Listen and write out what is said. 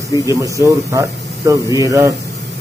Shri Jamsor Ghat Virar.